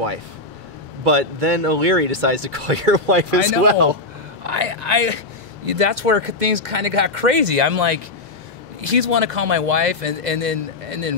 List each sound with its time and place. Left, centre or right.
1.0 s speech: right
4.4 s speech: right